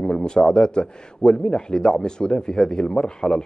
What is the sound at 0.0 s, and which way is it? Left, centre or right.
A man's voice, left.